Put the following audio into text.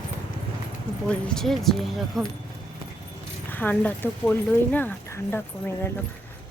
বলছে যে এরকম ঠান্ডা তো পড়লোই না, ঠান্ডা কমে গেল।